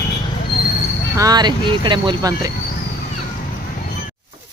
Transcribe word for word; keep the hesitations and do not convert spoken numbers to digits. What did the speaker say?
ಹಾಂ ರೀ, ಈ ಕಡೆ ಮೂಲೆ ಬಂತ್ರಿ.